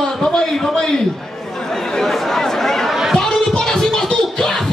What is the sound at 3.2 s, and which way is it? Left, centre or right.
Music, centre.